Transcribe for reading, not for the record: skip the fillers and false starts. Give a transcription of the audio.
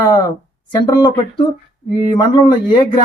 సెంటర్లో పెడుతూ ఈ మండలంలో ఏ గ్రామం.